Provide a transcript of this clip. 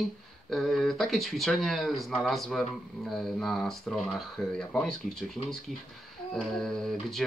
Takie ćwiczenie znalazłem na stronach japońskich czy chińskich, gdzie